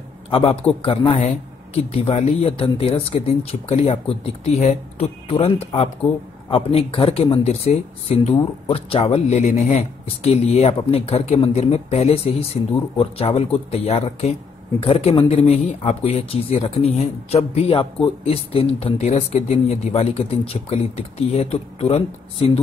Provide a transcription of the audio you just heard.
अब आपको करना है कि दिवाली या धनतेरस के दिन छिपकली आपको दिखती है तो तुरंत आपको अपने घर के मंदिर से सिंदूर और चावल ले लेने हैं। इसके लिए आप अपने घर के मंदिर में पहले से ही सिंदूर और चावल को तैयार रखें। घर के मंदिर में ही आपको यह चीजें रखनी है। जब भी आपको इस दिन धनतेरस के दिन या दिवाली के दिन छिपकली दिखती है तो तुरंत सिंदूर।